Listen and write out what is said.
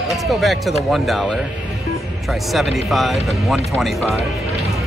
Let's go back to the $1. Try 75 and 125.